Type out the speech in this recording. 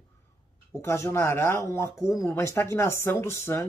Ocasionará um acúmulo, uma estagnação do sangue.